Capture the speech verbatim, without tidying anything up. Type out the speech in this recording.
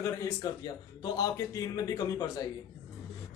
अगर एस कर दिया तो आपके तीन में भी कमी पड़ जाएगी।